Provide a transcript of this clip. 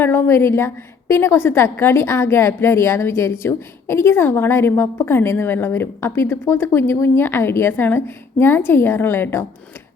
വെള്ളവും വരില്ല. പിന്നെ കുറച്ച് തക്കാളി ആ ഗ്യാപ്പിൽ അരിയാമെന്ന് വിചാരിച്ചു. എനിക്ക് സവാള അരിയുമ്പോൾ അപ്പോൾ കണ്ണിൽ നിന്ന് വെള്ളം വരും. അപ്പോൾ ഇതുപോലത്തെ കുഞ്ഞു കുഞ്ഞു ഐഡിയാസാണ് ഞാൻ ചെയ്യാറുള്ളത് കേട്ടോ.